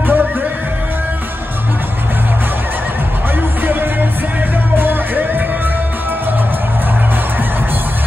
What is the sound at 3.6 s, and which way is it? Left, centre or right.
Music, right.